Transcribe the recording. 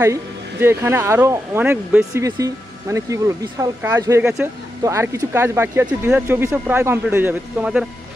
যে এখানে আরও অনেক বেশি বেশি মানে কি বলবো বিশাল কাজ হয়ে গেছে। তো আর কিছু কাজ বাকি আছে, 2024-এ প্রায় কমপ্লিট হয়ে যাবে। তো তোমাদের।